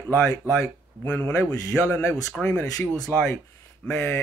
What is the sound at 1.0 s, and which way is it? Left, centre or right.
A man's voice, left.